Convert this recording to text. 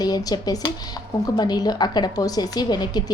అని చెప్పేసి కుంకుమ నీళ్ళు అక్కడ పోసేసి వెనక్కి.